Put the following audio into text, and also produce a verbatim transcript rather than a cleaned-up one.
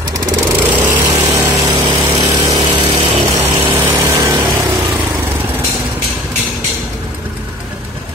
(no speech)